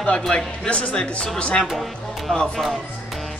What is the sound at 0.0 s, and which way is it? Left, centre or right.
Speech, left.